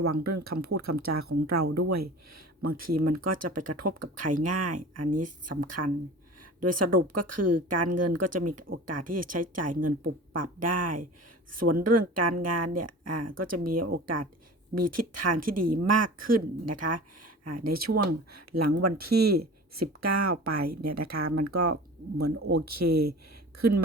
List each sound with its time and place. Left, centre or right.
0.2 s speech: right
15.6 s speech: right
16.1 s speech: right